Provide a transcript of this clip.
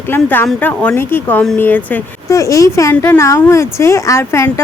দেখলাম দামটা অনেকই কম নিয়েছে। তো এই ফ্যানটা নেওয়া হয়েছে। আর ফ্যানটা